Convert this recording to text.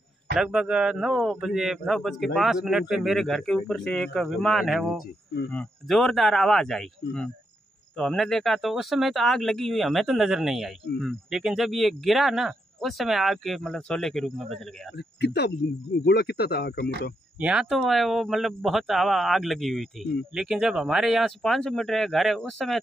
लगभग 9 बजे 9:05 पे मेरे घर के ऊपर से एक विमान है, वो जोरदार आवाज़ आई। तो हमने देखा तो उस समय तो आग लगी हुई, हमें तो नज़र नहीं आई, लेकिन जब ये गिरा ना उस समय आग के मतलब शोले के रूप में बदल गया। कितना गोला कितना था आग का मोटा? यहाँ तो है वो मतलब बहुत आग लगी हुई थी, लेकिन जब हमारे यहाँ से 500 मीटर है घर है, उस समय।